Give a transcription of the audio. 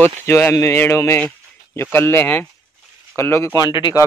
जो है मेड़ों में जो कल्ले हैं, कल्लों की क्वांटिटी काफ़ी।